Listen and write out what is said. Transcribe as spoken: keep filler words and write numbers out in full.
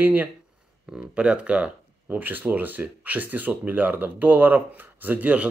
Порядка в общей сложности шестисот миллиардов долларов. Задержан.